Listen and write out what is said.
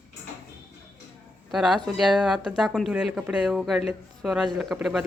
तर असू द्या, आता झाकून ठेवलेले कपडे उघडले, स्वराजला कपडे बदल.